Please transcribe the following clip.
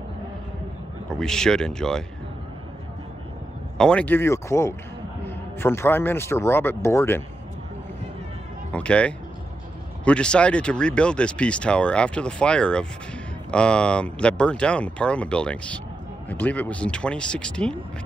Or we should enjoy. I want to give you a quote from Prime Minister Robert Borden, okay, who decided to rebuild this Peace Tower after the fire of that burnt down the Parliament buildings. I believe it was in 2016.